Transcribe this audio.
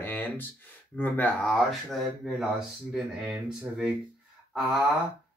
1 nur mehr a schreiben, wir lassen den 1er weg. A.